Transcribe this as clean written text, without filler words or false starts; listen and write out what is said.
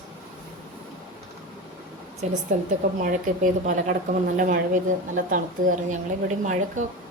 ചില സ്ഥലത്തൊക്കെ മഴയൊക്കെ പെയ്ത് പാലക്കാടൊക്കെ നല്ല മഴ പെയ്ത് നല്ല തണുത്ത് കയറി. ഞങ്ങളിവിടെ മഴയൊക്കെ.